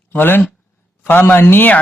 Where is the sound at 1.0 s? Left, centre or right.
Left.